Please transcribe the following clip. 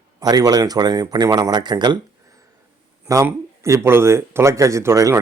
அறிவழகன் சோழனின் பணிவான வணக்கங்கள். நாம் இப்பொழுது தொலைக்காட்சி தொடரில்.